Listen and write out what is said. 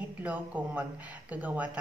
Itlog kung maggagawa.